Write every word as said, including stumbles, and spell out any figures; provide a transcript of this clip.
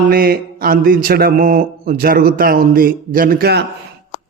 అందించడము జరుగుతూ ఉంది. కనుక.